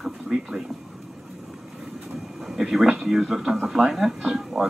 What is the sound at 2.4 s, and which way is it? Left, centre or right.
Speech, centre.